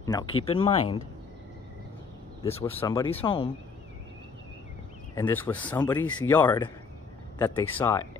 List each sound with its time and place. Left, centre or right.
0.0 s speech: centre
2.6 s speech: centre
5.1 s speech: centre